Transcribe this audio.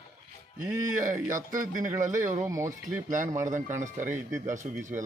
ಈ 10 ದಿನಗಳಲ್ಲೇ ಇವರು ಮೋಸ್ಟ್ಲಿ ಪ್ಲ್ಯಾನ್ ಮಾಡ್ದಂಗೆ ಕಾಣಿಸ್ತಾರೆ. ಇದ್ದಿದ್ದ ಹಸು ಗೀಸು ಎಲ್ಲ.